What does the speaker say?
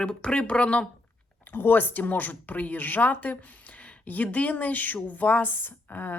прибрано, гості можуть приїжджати. Єдине, що у вас.